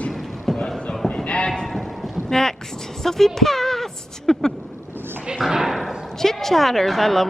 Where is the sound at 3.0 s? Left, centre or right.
Centre.